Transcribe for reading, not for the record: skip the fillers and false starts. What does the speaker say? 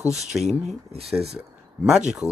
Stream. It says magical.